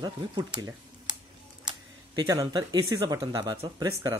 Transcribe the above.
तुम्ही पुट केल्या. त्याच्यानंतर एसीचं बटन दाबायचं, प्रेस करा.